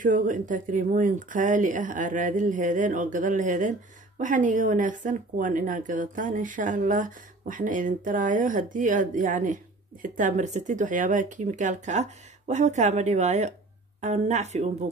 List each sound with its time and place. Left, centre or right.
0.0 s speech: right